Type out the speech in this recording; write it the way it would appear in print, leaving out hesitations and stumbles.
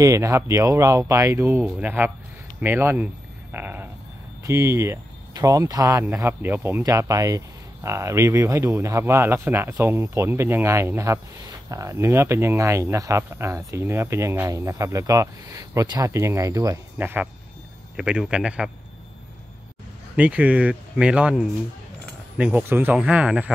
นะครับเดี๋ยวเราไปดูนะครับเมลอน ที่พร้อมทานนะครับเดี๋ยวผมจะไป รีวิวให้ดูนะครับว่าลักษณะทรงผลเป็นยังไงนะครับ เนื้อเป็นยังไงนะครับสีเนื้อเป็นยังไงนะครับแล้วก็รสชาติเป็นยังไงด้วยนะครับ เดี๋ยวไปดูกันนะครับ นี่คือเมลอน16025นะครับ